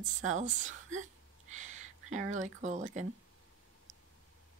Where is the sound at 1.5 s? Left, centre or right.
Right.